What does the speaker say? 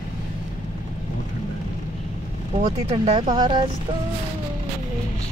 बहुत ठंडा है। बहुत ही ठंडा है बाहर आज तो।